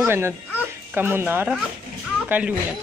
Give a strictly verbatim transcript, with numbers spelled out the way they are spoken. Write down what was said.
На коммунаров Калюня.